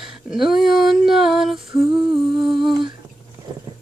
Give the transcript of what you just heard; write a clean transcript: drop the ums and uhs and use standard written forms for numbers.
No, you're not a fool.